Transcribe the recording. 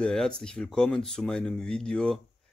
Herzlich willkommen zu meinem Video.